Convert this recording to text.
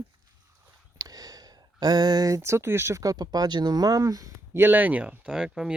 Co tu jeszcze w Kalpapadzie? No mam jelenia, tak? Mam